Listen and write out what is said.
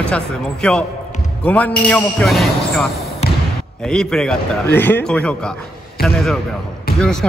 者数目標5万人を目標にしてます。いいプレーがあったら高評価、チャンネル登録の方よろしく。